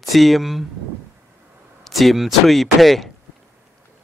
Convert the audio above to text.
針，針喙䫌。